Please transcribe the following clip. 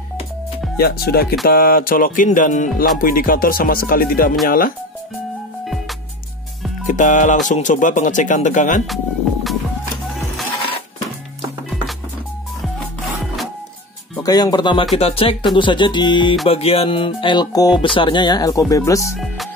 Ya, sudah kita colokin dan lampu indikator sama sekali tidak menyala. Kita langsung coba pengecekan tegangan. Oke, yang pertama kita cek tentu saja di bagian elko besarnya ya, elko B+.